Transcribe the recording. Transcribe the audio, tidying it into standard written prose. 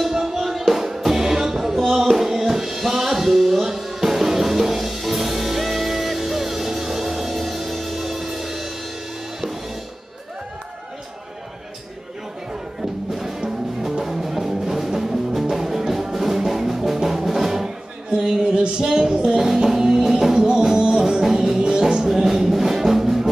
Ain't it a shame, Lord, ain't it a shame?